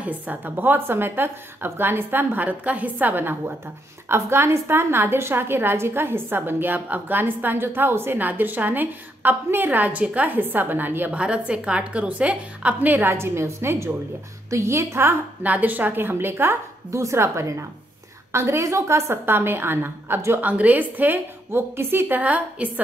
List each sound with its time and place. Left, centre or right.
0.0 s a woman's voice: right
11.1 s a woman's voice: centre
13.1 s a woman's voice: right
15.4 s a woman's voice: right
20.3 s a woman's voice: right